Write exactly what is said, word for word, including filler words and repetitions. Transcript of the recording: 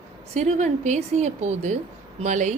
சிறுவன் பேசிய போது மலை.